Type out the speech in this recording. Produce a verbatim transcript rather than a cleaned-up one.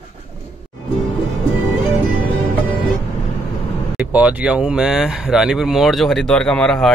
पहुंच गया हूँ मैं रानीपुर मोड़, जो हरिद्वार का हमारा हाट।